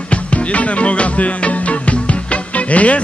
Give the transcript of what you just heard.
Jestem bogaty. Jest.